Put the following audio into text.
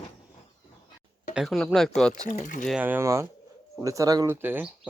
এখন আপনারা দেখতে পাচ্ছেন যে আমি আমার ফুলের চারাগুলোতে।